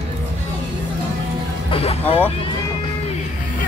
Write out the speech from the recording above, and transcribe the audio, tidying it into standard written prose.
Awa.